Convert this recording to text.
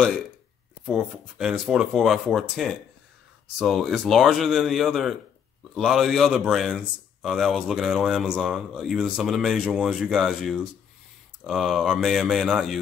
And it's for the 4x4 tent. So it's larger than a lot of the other brands that I was looking at on Amazon. Even some of the major ones you guys use, or may or may not use.